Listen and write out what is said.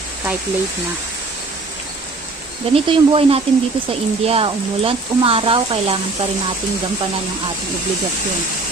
Kahit late na. Ganito yung buhay natin dito sa India. Umulan, umaraw, kailangan pa rin nating gampanan yung ating obligasyon.